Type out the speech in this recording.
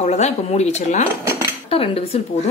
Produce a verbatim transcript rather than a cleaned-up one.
அவ்வளோதான். இப்போ மூடி வச்சிடலாம். கரெக்டாக ரெண்டு விசில் போதும்.